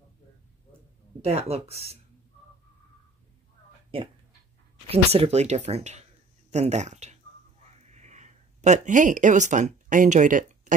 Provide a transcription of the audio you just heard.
That looks, you know, considerably different than that. But hey, it was fun. I enjoyed it.